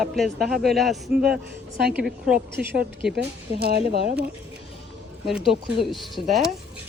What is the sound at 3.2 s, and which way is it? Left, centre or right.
Speech, right.